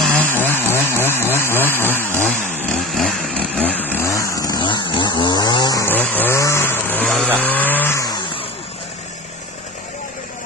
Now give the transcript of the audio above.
(no speech)